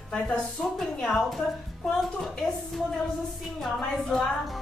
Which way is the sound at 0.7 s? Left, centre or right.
Centre.